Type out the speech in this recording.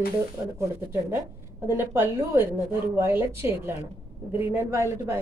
കൊടുത്തിട്ടുണ്ട്. അതിന്റെ പല്ലു വരുന്നത് ഒരു വയലറ്റ് ഷെയ്ഡിലാണ്. Green and violet.